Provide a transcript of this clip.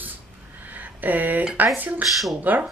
Icing sugar.